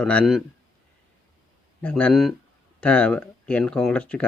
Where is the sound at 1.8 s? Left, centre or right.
Centre.